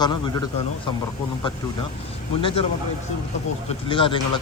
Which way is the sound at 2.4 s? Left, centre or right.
Centre.